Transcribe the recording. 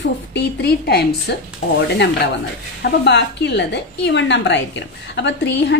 53 times odd നമ്പറാണ് വന്നത്. അപ്പോൾ ബാക്കിയുള്ളത് ഈവൺ നമ്പർ ആയിരിക്കണം. അപ്പോൾ 300.